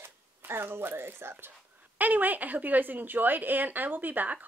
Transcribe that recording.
I don't know what I accept. Anyway, I hope you guys enjoyed, and I will be back.